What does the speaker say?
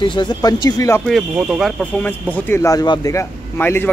इस वजह से पंची फील आपको ये बहुत होगा, परफॉर्मेंस बहुत ही लाजवाब देगा। माइलेज।